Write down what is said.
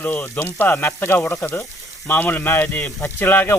దుంప మెత్తగా ఉడకదు, మామూలు అది పచ్చిలాగే.